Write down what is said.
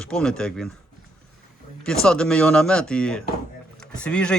Пам'ятаєте, як він? Підсадимо його на мед і Свіжий.